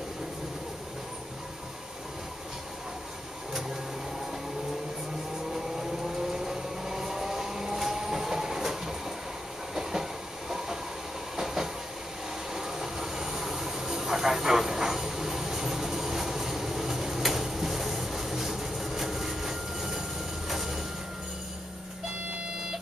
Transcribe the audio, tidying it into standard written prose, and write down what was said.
栄町です。